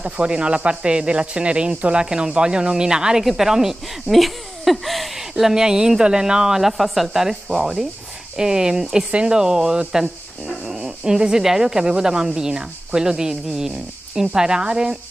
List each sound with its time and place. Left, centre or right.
0.0 s speech: right